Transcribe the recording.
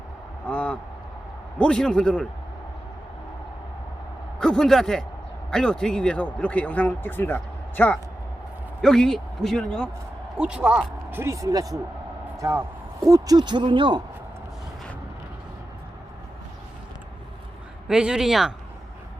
모르시는 분들을 그 분들한테 알려드리기 위해서 이렇게 영상을 찍습니다. 자, 여기 보시면은요, 고추가 줄이 있습니다. 줄. 자, 고추 줄은요. 왜 줄이냐?